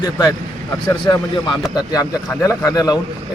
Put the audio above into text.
देत आहेत. अक्षरशः म्हणजे ते आमच्या खांद्याला खांद्या लावून.